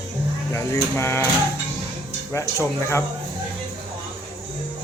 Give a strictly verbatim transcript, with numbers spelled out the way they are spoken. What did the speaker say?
อย่าลืมมา แวะชมนะครับ